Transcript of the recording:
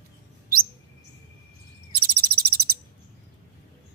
(no speech)